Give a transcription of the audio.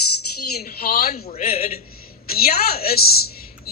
1600. Yes.